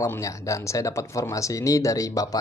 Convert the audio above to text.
Dan saya dapat informasi ini dari Bapak.